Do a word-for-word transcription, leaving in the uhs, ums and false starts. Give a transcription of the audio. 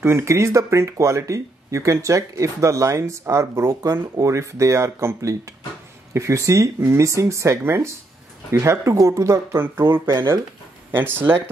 To increase the print quality, you can check if the lines are broken or if they are complete. If you see missing segments, you have to go to the control panel and select.